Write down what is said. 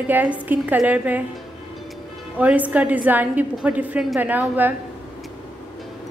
गया है skin colour में और इसका डिज़ाइन भी बहुत डिफरेंट बना हुआ है।